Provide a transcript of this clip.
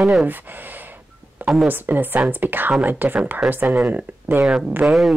Of almost in a sense become a different person, and they're very